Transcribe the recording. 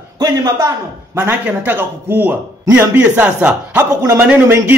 Kwenye mabano, maana yake anataka kukuua. Niambie sasa, hapo kuna maneno mengine.